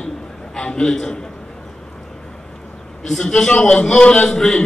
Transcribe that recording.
And military. The situation was no less grim.